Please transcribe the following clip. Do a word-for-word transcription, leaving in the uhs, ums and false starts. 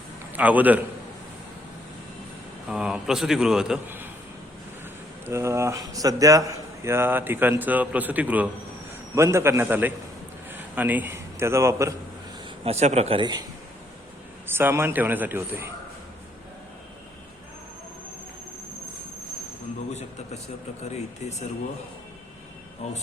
अगोदर अ, प्रसूतीगृह होतं. तर सध्या या ठिकाणचं प्रसूतीगृह बंद करण्यात आलं आहे आणि त्याचा वापर अशा प्रकारे सामान ठेवण्यासाठी होतो आहे. आपण बघू शकता कशा प्रकारे इथे सर्व.